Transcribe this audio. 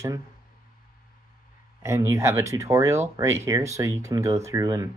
And you have a tutorial right here, so you can go through and